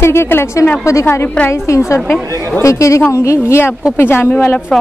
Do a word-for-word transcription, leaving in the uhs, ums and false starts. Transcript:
के कलेक्शन मैं आपको दिखा रही हूँ, प्राइस तीन सौ रुपये। एक ये दिखाऊंगी, ये आपको पिजामे वाला फ्रॉक।